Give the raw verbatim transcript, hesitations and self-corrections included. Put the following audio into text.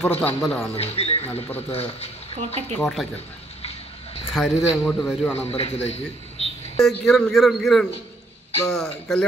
മലപ്പുറത്തെ അമ്പലമാണിത്, മലപ്പുറത്തെ കോട്ടയ്ക്കൽ. ഹരിത അങ്ങോട്ട് വരുവാണ് അമ്പലത്തിലേക്ക്. കിരൺ കിരൺ കിരൺ കല്യാണം.